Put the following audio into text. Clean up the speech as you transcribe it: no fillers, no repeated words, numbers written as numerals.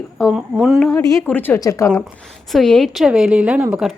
முன்னாடியே குறித்து வச்சுருக்காங்க. ஸோ ஏற்ற வேளையில் நம்ம.